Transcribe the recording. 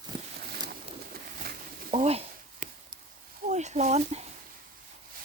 โอ้ย โอ้ย ร้อน